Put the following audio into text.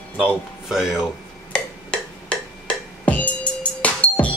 Nope, fail.